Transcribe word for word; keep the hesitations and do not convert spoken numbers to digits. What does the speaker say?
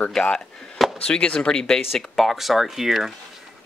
Got. So we get some pretty basic box art here.